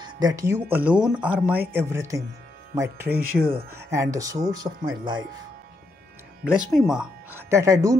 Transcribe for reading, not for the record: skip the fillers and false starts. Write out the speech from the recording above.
that you alone are my everything, my treasure and the source of my life. Bless me, Ma, that I do